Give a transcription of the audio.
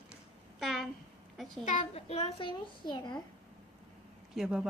ตามโอเค แต่น้องซื้อไม่เขียนนะ เขี่ยเบาๆ